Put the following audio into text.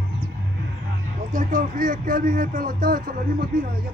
No te confíes, Kelvin, el pelotazo, lo mismo, mira, ya.